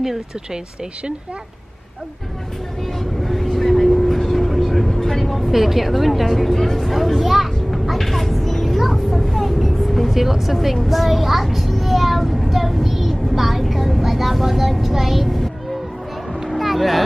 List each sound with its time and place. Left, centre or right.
3.0 s vehicle: centre
5.2 s a woman's voice: centre
7.7 s music: centre
8.0 s vehicle: centre
10.1 s a woman's voice: centre
11.4 s a sound: centre
12.2 s child singing: centre
12.4 s vehicle: centre
15.2 s music: centre